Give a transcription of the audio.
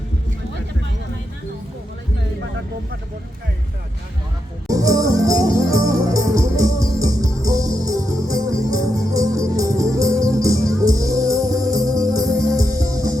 โอ้ยจะไปอะไรนะหนองบกอะไร บ้านตะกรมบ้านตะบนใกล้ตลาดเช้าหนอง โอ้